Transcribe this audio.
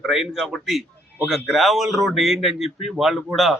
Drain కాబట్టి ఒక gravel road వేయండి అని చెప్పి వాళ్ళు కూడా.